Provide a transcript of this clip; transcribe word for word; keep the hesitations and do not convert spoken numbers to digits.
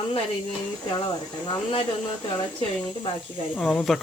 നന്നായിട്ട് ഇതിനി തിള വരട്ടെ. നന്നായിട്ടൊന്ന് തിളച്ച് കഴിഞ്ഞിട്ട് ബാക്കി കാര്യം. നമ്മൾ.